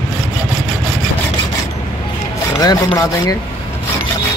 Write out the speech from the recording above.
Ramp बना देंगे।